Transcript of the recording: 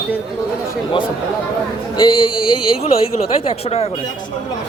বসো। এইগুলো তাই তো 100 টাকা করে।